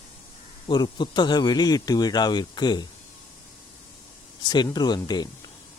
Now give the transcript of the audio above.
ஒரு புத்தக வெளியீட்டு விழாவிற்கு சென்று வந்தேன்.